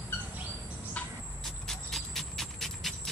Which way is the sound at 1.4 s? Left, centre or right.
Centre.